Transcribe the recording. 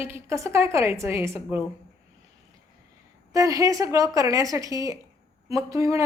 की कसं काय करायचं हे सगळं? तर हे सगळं करण्यासाठी मग तुम्ही म्हणाल.